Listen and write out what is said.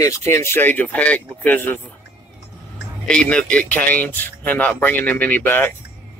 It's 10 shades of heck because of eating it canes and not bringing them any back.